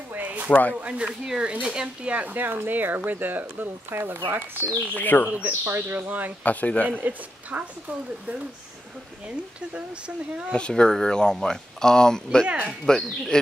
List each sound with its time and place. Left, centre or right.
0.1 s a sound: right
0.7 s speech: right
1.0 s speech: centre
2.1 s speech: right
4.9 s speech: left
5.5 s speech: right
5.9 s speech: right
6.4 s speech: left
7.0 s speech: right
9.8 s speech: right
10.5 s speech: centre